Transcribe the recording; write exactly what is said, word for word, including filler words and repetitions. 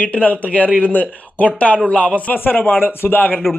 വീട്ടിനകത്ത് കയറിയിരുന്ന് കൊട്ടാനുള്ള അവസരമാണ് സുധാകരൻ.